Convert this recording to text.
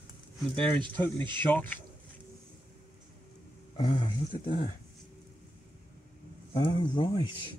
The bearing's totally shot. Oh, look at that. Oh, right.